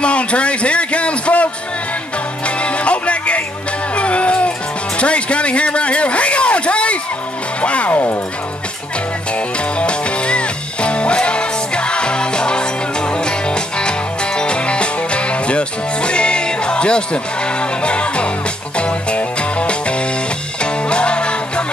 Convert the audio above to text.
Come on, Trace. Here he comes, folks. Open that gate. Trace Cunningham right here. Hang on, Trace. Wow. Justin. Justin.